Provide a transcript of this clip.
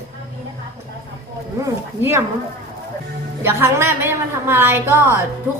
เยี่ยม เดี๋ยวครั้งหน้าแม่จะมาทำอะไรก็ทุก